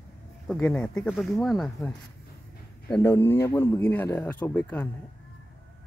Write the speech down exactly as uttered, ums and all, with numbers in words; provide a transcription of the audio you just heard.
Itu genetik atau gimana? Nah, dan daun ininya pun begini, ada sobekan.